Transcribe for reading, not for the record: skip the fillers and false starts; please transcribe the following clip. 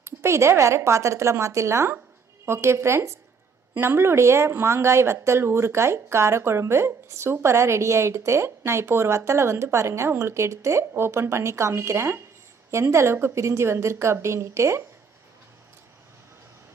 இப்போ இதை வேறு பாத்திரத்தில் மாற்றிடலாம். ஓகே ஃப்ரெண்ட்ஸ், நம்மளுடைய மாங்காய் வத்தல் ஊறுகாய் காரக்குழம்பு சூப்பராக ரெடி ஆகிடுது. நான் இப்போ ஒரு வத்தலை வந்து பாருங்கள் உங்களுக்கு எடுத்து ஓப்பன் பண்ணி காமிக்கிறேன் எந்த அளவுக்கு பிரிஞ்சு வந்திருக்கு அப்படின்ட்டு.